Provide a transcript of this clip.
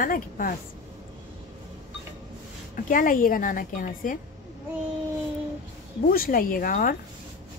नाना के पास। क्या लाइएगा नाना के यहाँ से? बूश लाइएगा। और?